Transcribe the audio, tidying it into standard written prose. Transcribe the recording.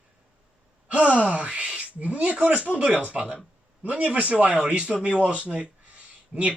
Ach, nie korespondują z panem. No nie wysyłają listów miłosnych, nie.